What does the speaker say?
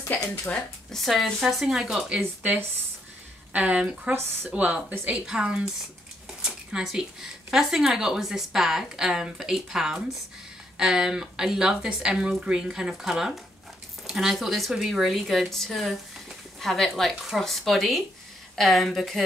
Let's get into it. So the first thing I got is this this £8, can I speak? First thing I got was this bag for £8. I love this emerald green kind of colour, and I thought this would be really good to have it like crossbody, because